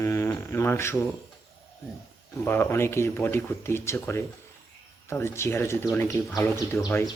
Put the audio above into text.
মাংস বা অনেকেই বডি করতে ইচ্ছে করে, তাদের চেহারা যদি অনেকেই ভালো যদি হয়।